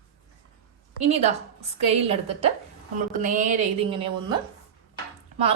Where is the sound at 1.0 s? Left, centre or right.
Centre.